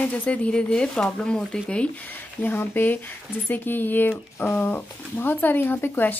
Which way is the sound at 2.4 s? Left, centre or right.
Left.